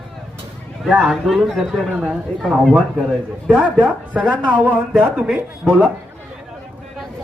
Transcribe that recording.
त्या आंदोलन करताना ना एक आव्हान करायचं. द्या द्या, सगळ्यांना आव्हान द्या, तुम्ही बोला.